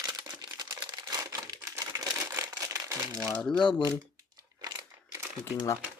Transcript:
வருதா பாரு. ஓகேங்களா?